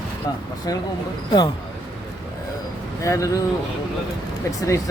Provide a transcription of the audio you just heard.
വർഷങ്ങൾക്ക് മുമ്പ് ഞാനൊരു പെറ്റ്സിനെ.